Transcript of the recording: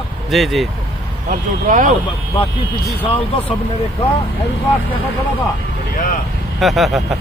जी जी। अब जुड़ रहा है। बाकी पिछले साल तो सबने देखा है, विकास कैसा चला था। बढ़िया।